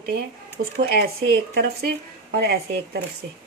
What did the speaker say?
हैं उसको ऐसे एक तरफ से और ऐसे एक तरफ से।